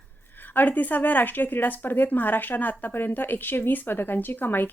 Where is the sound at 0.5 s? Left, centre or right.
Left.